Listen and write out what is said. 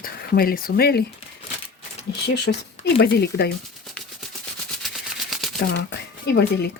Хмелі сунелі. І ще щось. І базилік даю. Так, і базилік.